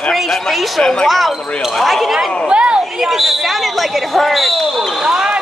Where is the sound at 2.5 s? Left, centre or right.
Right.